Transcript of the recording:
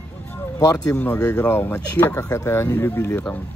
Партии много играл на чеках, это они любили там.